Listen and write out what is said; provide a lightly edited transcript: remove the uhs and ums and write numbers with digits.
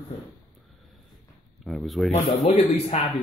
I was waiting. Come on, Doug, look at least happy.